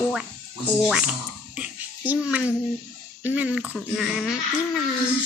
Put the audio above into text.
อ้วนี่มันของน้ำนี่มัน